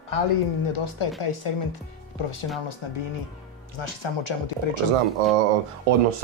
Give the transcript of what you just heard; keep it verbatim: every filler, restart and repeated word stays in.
Ali im nedostaje taj segment profesionalnost na bini. Znaš i samo o čemu ti pričam. Znam, uh, odnos.